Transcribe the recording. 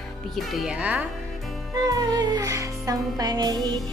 Begitu ya. Sampai.